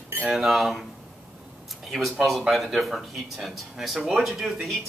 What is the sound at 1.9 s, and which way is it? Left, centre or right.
Speech, centre.